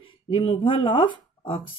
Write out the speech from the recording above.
Removal of oxygen.